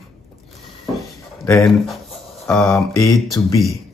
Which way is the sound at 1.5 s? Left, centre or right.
Centre.